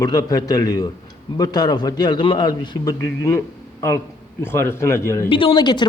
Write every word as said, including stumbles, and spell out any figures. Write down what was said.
Burada peteliyor. Bu tarafa geldi mi az bir şey bu düzgünü alt yukarısına gelecek. Bir de ona getir.